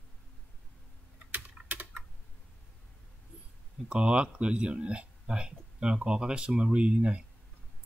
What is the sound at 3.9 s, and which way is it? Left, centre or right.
Speech, centre.